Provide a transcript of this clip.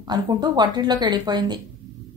అనుకుంటూ వంటింట్లోకి వెళ్ళిపోయింది.